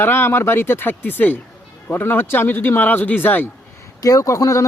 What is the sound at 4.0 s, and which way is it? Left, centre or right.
Speech, left.